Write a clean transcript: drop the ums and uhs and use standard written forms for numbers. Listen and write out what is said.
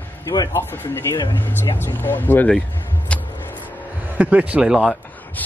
They weren't offered from the dealer or anything, so you had to import them. Were they? Literally like.